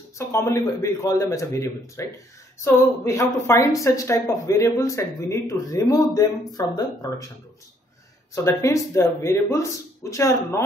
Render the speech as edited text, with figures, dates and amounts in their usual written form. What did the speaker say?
So commonly we call them as a variables, right? So we have to find such type of variables and we need to remove them from the production rules. So that means the variables which are not